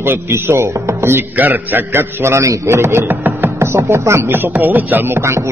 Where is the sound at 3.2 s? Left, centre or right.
Right.